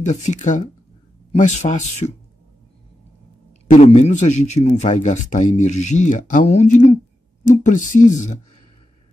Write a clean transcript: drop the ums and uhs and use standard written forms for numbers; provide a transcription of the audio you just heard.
Fica mais fácil. Pelo menos a gente não vai gastar energia aonde não precisa.